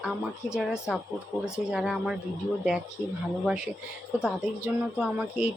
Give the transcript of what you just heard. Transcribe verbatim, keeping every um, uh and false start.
আমাকে যারা সাপোর্ট করেছে, যারা আমার ভিডিও দেখে, ভালোবাসে, তো তাদের জন্য তো আমাকে এই।